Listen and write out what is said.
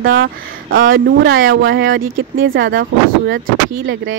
नूर आया हुआ है और ये कितने ज़्यादा खूबसूरत भी लग रहे हैं।